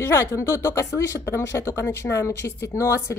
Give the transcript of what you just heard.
Бежать. Он только слышит, потому что я только начинаю ему чистить нос.